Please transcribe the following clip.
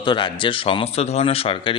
রাজ্যের সমস্ত ধরনের সরকারি।